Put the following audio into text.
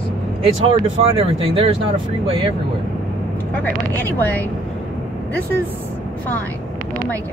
It's hard to find everything. There is not a freeway everywhere. Okay, well, anyway, this is fine. We'll make it.